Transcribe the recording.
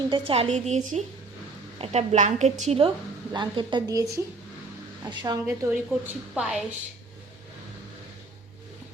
চালিয়ে দিয়েছি, একটা ব্ল্যাঙ্কেট ছিল, ব্ল্যাঙ্কেটটা দিয়েছি, আর সঙ্গে তৈরি করছি পায়েস।